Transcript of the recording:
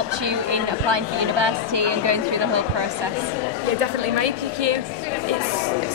Helped you in applying for university and going through the whole process? Yeah, definitely. My EPQ, it's